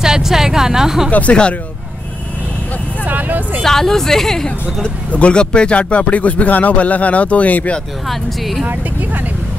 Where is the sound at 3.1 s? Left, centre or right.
Right.